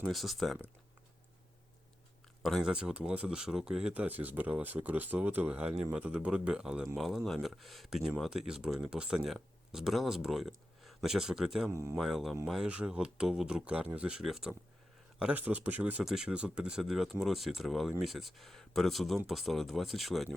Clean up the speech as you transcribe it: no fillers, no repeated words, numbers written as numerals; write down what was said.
Системи. Організація готувалася до широкої агітації, збиралась використовувати легальні методи боротьби, але мала намір піднімати і збройне повстання. Збирала зброю. На час викриття мала майже готову друкарню зі шрифтом. Арешти розпочалися в 1959 році і тривали місяць. Перед судом постали 20 членів.